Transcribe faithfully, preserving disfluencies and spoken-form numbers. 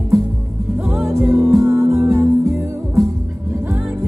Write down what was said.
Lord, you are the refuge. I